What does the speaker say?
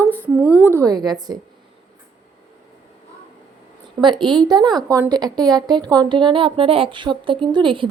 Smooth হয়ে গেছে। এবার এইটা না একটা এয়ারটাইট কন্টেনারে আপনারা এক সপ্তাহ কিন্তু রেখে।